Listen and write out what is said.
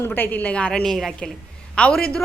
ಬಂದ್ಬಿಟ್ಟೈತೆ ಇಲ್ಲ ಈಗ ಅರಣ್ಯ ಇಲಾಖೆಯಲ್ಲಿ. ಅವರಿದ್ದರು.